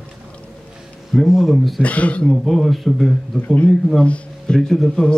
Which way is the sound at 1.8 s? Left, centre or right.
Left.